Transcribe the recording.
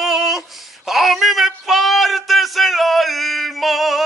A mí me partes el alma.